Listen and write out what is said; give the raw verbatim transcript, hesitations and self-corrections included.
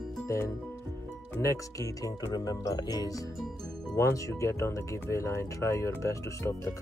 Then next key thing to remember is, once you get on the give way line, try your best to stop the